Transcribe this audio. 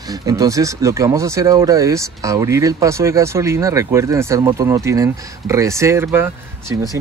Entonces lo que vamos a hacer ahora es abrir el paso de gasolina. Recuerden, estas motos no tienen reserva, sino